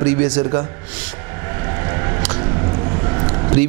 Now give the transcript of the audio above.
Previous year का।